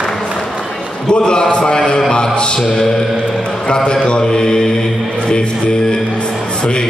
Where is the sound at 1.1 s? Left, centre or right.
Left.